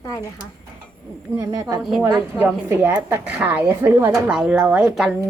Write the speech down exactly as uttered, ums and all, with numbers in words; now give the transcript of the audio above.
ได้ไหมคะ เนี่ยแม่ตัดมั่วเลยยอมเสียตะข่ายซื้อมาตั้งหลายร้อยกัน